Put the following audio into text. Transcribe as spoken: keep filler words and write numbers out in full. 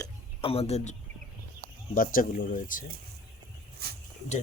আমাদের বাচ্চাগুলো রয়েছে। যে।